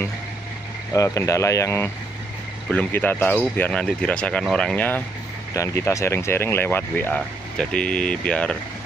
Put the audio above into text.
Kendala yang belum kita tahu biar nanti dirasakan orangnya dan kita sharing-sharing lewat WA. Jadi biar